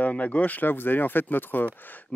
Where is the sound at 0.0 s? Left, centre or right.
Left.